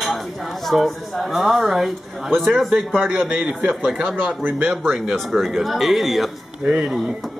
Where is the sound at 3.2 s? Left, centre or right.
Centre.